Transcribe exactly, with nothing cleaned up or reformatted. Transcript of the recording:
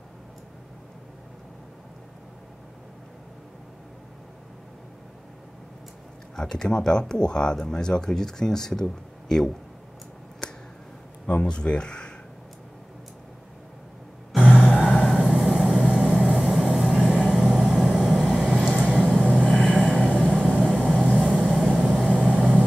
Aqui tem uma bela porrada, mas eu acredito que tenha sido eu. Vamos ver.